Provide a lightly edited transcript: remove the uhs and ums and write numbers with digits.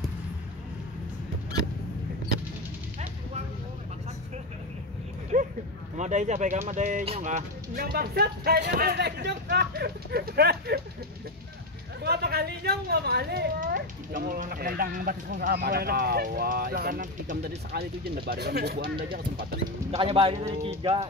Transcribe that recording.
Madai siapa ikam, madai nyong kah? Yang bangsat saya madai nyong kah? Berapa kali nyong, berapa kali? Ikam nendang batisku sama. Kada kawa, ikam tadi sekali tu jan barikan bubuhan aja kesempatan. Makanya bari tadi tiga.